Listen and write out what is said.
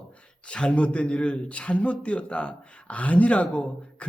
잘못된 일을 잘못되었다, 아니라고.